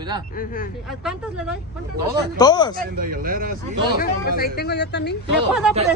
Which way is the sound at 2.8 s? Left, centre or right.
Right.